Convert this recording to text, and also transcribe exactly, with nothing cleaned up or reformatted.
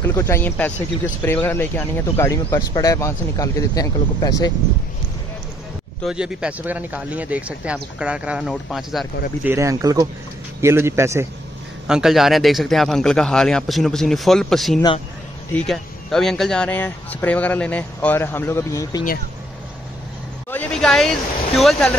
Uncle को चाहिए पैसे क्योंकि स्प्रे वगैरह लेके आनी है, तो गाड़ी में पर्स पड़ा है, वहाँ से निकाल के देते हैं अंकल को पैसे। तो जी अभी पैसे वगैरह निकाल लिए हैं, देख सकते हैं आपको कड़ा करारा नोट पाँच हज़ार का, और अभी दे रहे हैं अंकल को। ये लो जी पैसे। अंकल जा रहे हैं, देख सकते हैं आप अंकल का हाल, यहाँ पसीनों पसीने, फुल पसीना, ठीक है। तो अभी अंकल जा रहे हैं स्प्रे वगैरह लेने और हम लोग अभी यहीं पे ही हैं। तो ये भी गाइस ट्यूबवेल चल रहा।